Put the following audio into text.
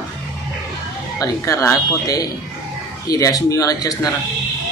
మరి ఇంకా రాకపోతే ఈ రేషన్ బియ్యం ఎలా ఇచ్చేస్తున్నారు?